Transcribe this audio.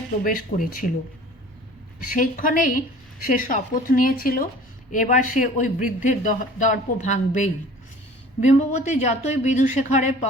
প্রবেশ করেছিল। সেইক্ষণেই সে শপথ নিয়েছিল, এবার সে ওই বৃদ্ধের দর্প ভাঙবেই। বিম্ববতী যতই বিধুশেখরের